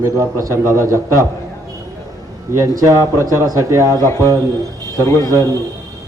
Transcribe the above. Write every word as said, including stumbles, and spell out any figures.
उमेदवार प्रशांतदादा जगताप यांच्या प्रचारासाठी आज आपण सर्वजण.